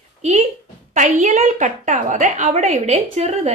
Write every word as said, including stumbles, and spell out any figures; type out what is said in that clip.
ഈ തയ്യലിൽ കട്ടാവാതെ അവിടെ ഇവിടെ ചെറുതായി.